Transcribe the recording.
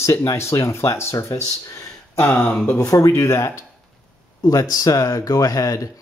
Sit nicely on a flat surface. But before we do that, let's go ahead.